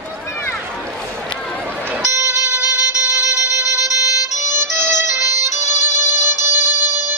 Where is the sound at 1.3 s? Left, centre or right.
Centre.